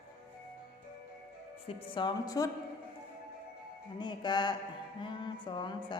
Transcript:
12 ชุด อันนี้ก็ 1 2